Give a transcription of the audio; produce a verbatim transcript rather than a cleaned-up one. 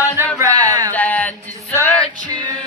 Around and desert you.